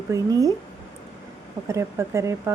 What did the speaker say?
అయిపోయినాయి. ఒక రెప్ప కరివేపాకు.